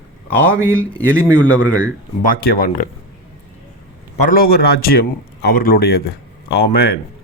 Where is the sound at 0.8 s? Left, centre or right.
Centre.